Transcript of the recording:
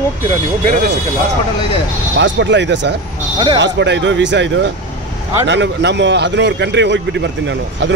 ಹೋಗ್ತೀರಾ ನೀವು ಬೇರೆ ದೇಶಕ್ಕೆಲ್ಲ? ಪಾಸ್ಪೋರ್ಟ್ ಎಲ್ಲ ಇದೆ ಸರ್. ಪಾಸ್ಪೋರ್ಟ್ ಇದು, ವೀಸಾ ಇದು. ನಾನು ನಮ್ಮ 16 ಕಂಟ್ರಿ ಹೋಗಿಬಿಟ್ಟು ಬರ್ತೀನಿ ನಾನು.